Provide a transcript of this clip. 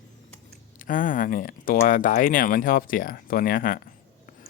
เนี่ยตัวไดเนี่ยมันชอบเสียตัวเนี้ยฮะ